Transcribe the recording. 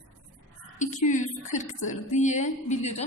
240'tır diyebilirim.